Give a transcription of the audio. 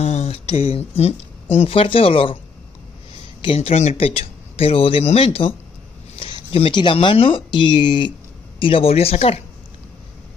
Un fuerte dolor que entró en el pecho. Pero de momento yo metí la mano y la volví a sacar.